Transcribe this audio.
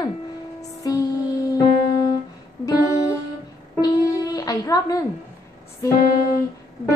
ง C D E อ่ะอีกรอบหนึ่ง C D.